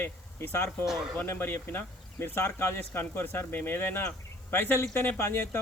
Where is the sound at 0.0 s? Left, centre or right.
Left.